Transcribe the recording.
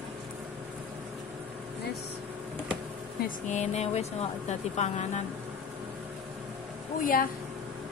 Wis. Wis ngene wis kok dadi panganan. Uyah.